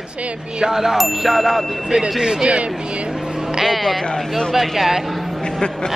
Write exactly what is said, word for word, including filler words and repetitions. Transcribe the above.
Champion. Shout out, shout out to the Big Ten champion. Go Buckeyes. Go Buckeyes.